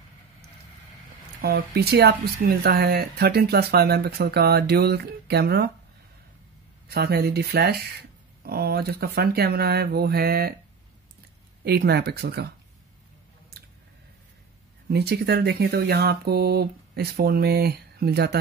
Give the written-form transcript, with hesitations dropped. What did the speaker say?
और पीछे आप उसको मिलता है 13 + 5 मेगापिक्सल का ड्यूल कैमरा, साथ में LED flash. और जो उसका फ्रंट कैमरा है वो है 8 मेगापिक्सल का। नीचे की तरफ देखें तो यहाँ आपको इस फ़ोन में मिल जाता